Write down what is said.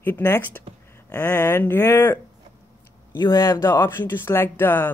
Hit next, and here you have the option to select the